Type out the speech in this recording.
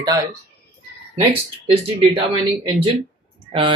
Data is. Next is the data mining engine.